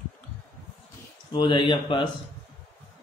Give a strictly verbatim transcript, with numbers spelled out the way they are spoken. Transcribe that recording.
वो हो जाएगी आपके पास।